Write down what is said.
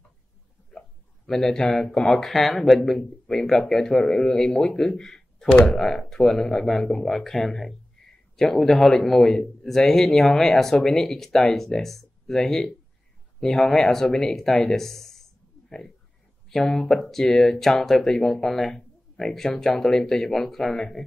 មានន័យថាកុំឲ្យខានបើយើងប្រាប់គេឲ្យធ្វើរឿងអីមួយគឺធ្វើហ្នឹងឲ្យបានកុំឲ្យខានហើយអញ្ចឹងឧទាហរណ៍លេខ1 ぜひ日本へ遊びに行きたいです。ぜひ日本へ遊びに行きたいです。ហើយខ្ញុំពិតជាចង់ទៅប្រទេសជប៉ុនខ្លាំងណាស់ហើយខ្ញុំចង់ទៅលេងប្រទេសជប៉ុនខ្លាំងណាស់។